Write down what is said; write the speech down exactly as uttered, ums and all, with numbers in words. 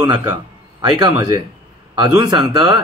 नाका. आयका म्हाजें, अजून सांगता.